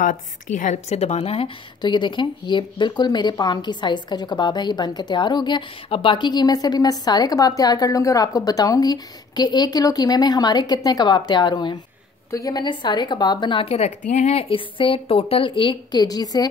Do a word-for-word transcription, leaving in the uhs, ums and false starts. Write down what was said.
हाथ की हेल्प से दबाना है। तो ये देखें, ये बिल्कुल मेरे पाम की साइज़ का जो कबाब है ये बन के तैयार हो गया। अब बाकी कीमे से भी मैं सारे कबाब तैयार कर लूँगी और आपको बताऊँगी कि एक किलो कीमे में हमारे कितने कबाब तैयार हुए हैं। तो ये मैंने सारे कबाब बना के रख दिए हैं। इससे टोटल एक के जी से।